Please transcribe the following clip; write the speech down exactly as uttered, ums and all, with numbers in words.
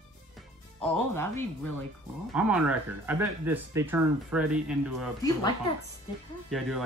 Oh, that'd be really cool. I'm on record. I bet this, they turn Freddy into a Do you like that sticker? Yeah, I do like.